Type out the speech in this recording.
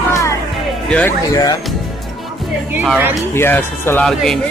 Good, yeah. All right. Yes, it's a lot of games.